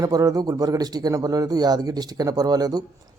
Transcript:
పర్వాలేదు, గుల్బర్గా డిస్టిక్ అయినా పర్వాలేదు, యాదగిరి డిస్టిక్ అయినా పర్వాలేదు.